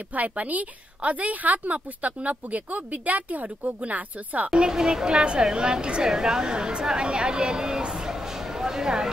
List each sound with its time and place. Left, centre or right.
0.1 s a woman's voice: right
4.5 s speech: centre